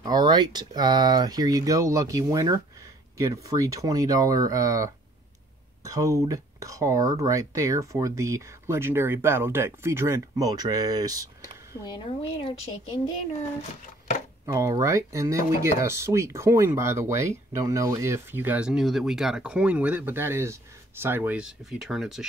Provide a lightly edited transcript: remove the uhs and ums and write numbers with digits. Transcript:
All right, here you go, lucky winner. Get a free $20 code card right there for the legendary battle deck featuring Moltres. Winner, winner, chicken dinner. All right, and then we get a sweet coin, by the way. Don't know if you guys knew that we got a coin with it, but that is sideways. If you turn, it's a